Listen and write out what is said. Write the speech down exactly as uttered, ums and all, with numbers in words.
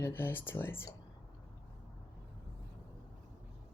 Виглядає стілець.